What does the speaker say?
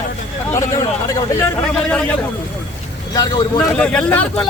എല്ലാവർക്കും ഒരുപോലെ. എല്ലാവർക്കും.